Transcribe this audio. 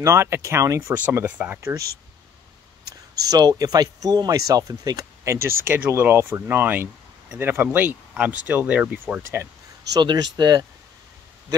Not accounting for some of the factors. So if I fool myself and think and just schedule it all for 9, and then if I'm late, I'm still there before 10. So there's